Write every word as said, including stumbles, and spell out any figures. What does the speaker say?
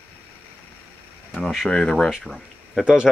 And I'll show you the restroom. It does have